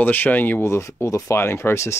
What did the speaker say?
They're showing you all the filing process.